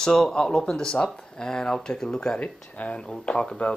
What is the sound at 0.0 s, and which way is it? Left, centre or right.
Speech, centre.